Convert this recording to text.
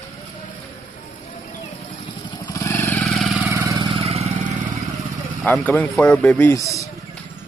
I'm coming for your babies.